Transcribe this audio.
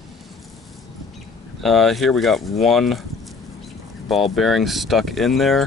Here we got one ball bearing stuck in there.